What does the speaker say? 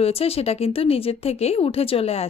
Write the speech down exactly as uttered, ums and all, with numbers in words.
রয়েছে সেটা কিন্তু নিজের থেকেই উঠে চলে আসে।